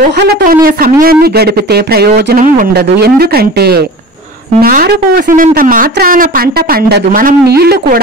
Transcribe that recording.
ఊహలతోనే సమయాన్ని గడిపితే ప్రయోజనం ఉండదు. ఎందుకంటే నారు పోసినంత మాత్రాన పంట పండదు. మనం నీళ్లు కూడా